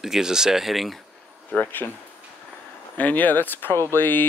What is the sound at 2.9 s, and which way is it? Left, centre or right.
Speech, left.